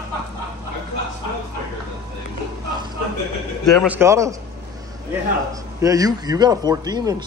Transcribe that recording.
I've caught smokes bigger than things. Damariscotta? Yeah. Yeah, you got a 14-inch.